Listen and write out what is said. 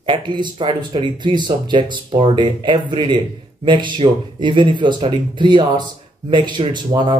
At least try to study 3 subjects per day, every day. Make sure, even if you are studying 3 hours, make sure it's 1 hour.